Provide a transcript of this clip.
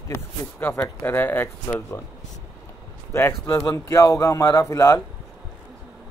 किस किस का फैक्टर है? X plus 1। तो x plus 1 क्या होगा हमारा फिलहाल?